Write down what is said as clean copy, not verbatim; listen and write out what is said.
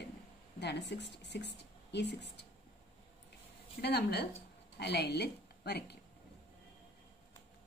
ഇതാണ് 60, 60, ഈ 60. ഇവിടെ നമ്മൾ ആ ലൈനിൽ വരയ്ക്കും.